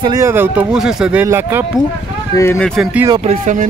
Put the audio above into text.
Salida de autobuses de la Capu, en el sentido precisamente.